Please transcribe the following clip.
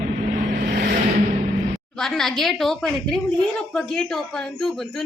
ಬರ್ನ gate open ಇತ್ತು. ನೀವು ಏನಪ್ಪ ಗೇಟ್ ಓಪನ್ ಅಂತ ಬಂತು.